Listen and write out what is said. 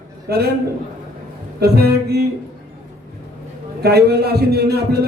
कारण कसं आहे की काही वेळेला असे निर्णय आपल्याला.